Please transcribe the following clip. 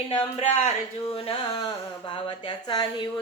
नम्र अर्जुन, भाव त्याचाही.